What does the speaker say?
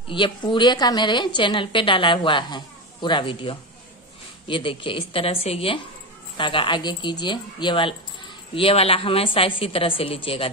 ये पूरे का मेरे चैनल पे डाला हुआ है पूरा वीडियो। ये देखिए इस तरह से ये धागा आगे कीजिए, ये वाला हमेशा इसी तरह से लीजिएगा।